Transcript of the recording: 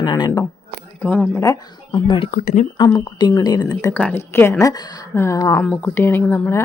കേട്ടോ. അപ്പോൾ നമ്മുടെ അമ്പാടിക്കുട്ടനും അമ്മുക്കുട്ടിയും കൂടി ഇരുന്നിട്ട് കളിക്കുകയാണ്. അമ്മുക്കുട്ടിയാണെങ്കിൽ നമ്മുടെ